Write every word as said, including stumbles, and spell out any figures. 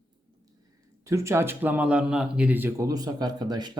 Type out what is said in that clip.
Türkçe açıklamalarına gelecek olursak arkadaşlar.